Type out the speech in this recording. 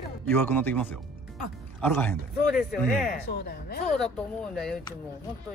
弱くなってきますよ。歩かへんで。そうですよね。そうだよね。そうだと思うんだよ、うちも本当。